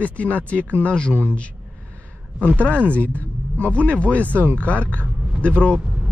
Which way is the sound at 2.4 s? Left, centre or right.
Right.